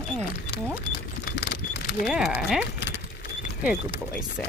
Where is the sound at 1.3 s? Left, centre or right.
Left.